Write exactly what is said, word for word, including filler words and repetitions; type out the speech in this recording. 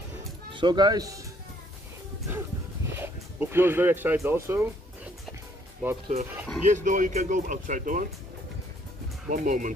So guys, Bukyo is very excited also. But uh, yes, Doan, you can go outside, Doan. One moment.